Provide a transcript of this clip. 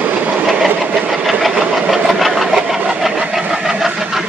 (no speech)